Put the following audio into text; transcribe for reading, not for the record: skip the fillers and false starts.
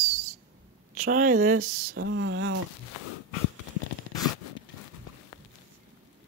Try this. I don't know how.